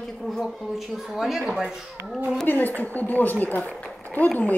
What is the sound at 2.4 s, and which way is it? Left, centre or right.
A woman's voice, left.